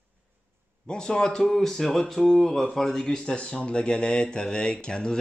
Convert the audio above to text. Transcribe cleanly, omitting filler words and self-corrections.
Bonsoir à tous, retour pour la dégustation de la galette avec un nouvel